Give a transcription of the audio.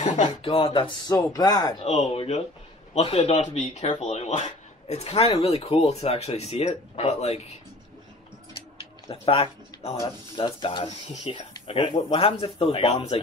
Oh my god, that's so bad. Oh my god. Luckily I don't have to be careful anymore. It's kind of really cool to actually see it, but the fact, oh, that's bad. Yeah. Okay. What happens if those bombs